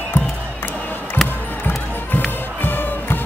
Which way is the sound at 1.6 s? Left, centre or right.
Left.